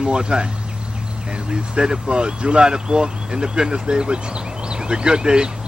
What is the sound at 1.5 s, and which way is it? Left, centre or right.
Speech, centre.